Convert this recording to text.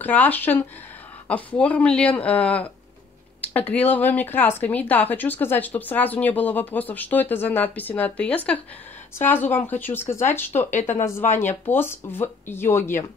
Украшен, оформлен акриловыми красками. И да, хочу сказать, чтобы сразу не было вопросов, что это за надписи на АТС-ках. Сразу вам хочу сказать, что это название поз в йоге.